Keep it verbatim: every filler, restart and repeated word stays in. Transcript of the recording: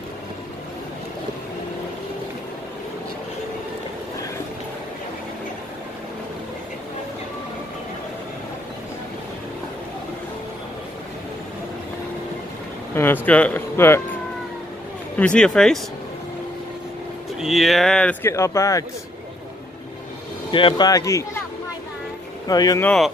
And let's go, look. Can we see your face? Yeah, let's get our bags. Get a bag each. No, you're not.